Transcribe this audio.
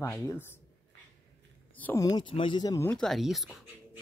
Eles. São muitos, mas eles é muito arisco.